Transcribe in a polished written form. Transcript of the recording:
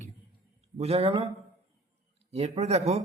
বোঝা গেল? এরপরে দেখো।